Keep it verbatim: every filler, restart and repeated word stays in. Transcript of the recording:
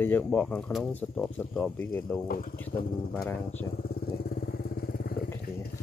យើងបកខាងក្នុងស្រទាប់ស្រទាប់វាគឺដូចខ្ទឹមបារាំងចឹងនេះដូចគ្នា។